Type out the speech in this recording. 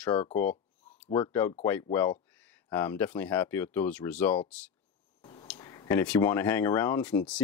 Charcoal. Worked out quite well. I'm definitely happy with those results. And if you want to hang around and see